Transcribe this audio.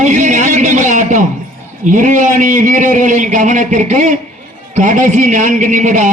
4 நிமிட ஆட்டம். இரு அணி வீரர்களின் கவனத்திற்கு கடைசி 4 நிமிட.